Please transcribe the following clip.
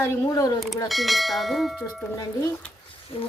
మూడో రోజు కూడా చూపిస్తాను, చూస్తుండండి.